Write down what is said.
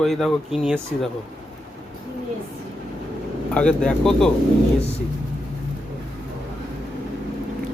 এই দেখো কি নিয়ে এসছি, দেখো। আগে দেখো তো কি নিয়ে এসছি।